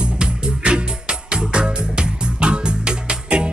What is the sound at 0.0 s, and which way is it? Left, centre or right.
Music, right.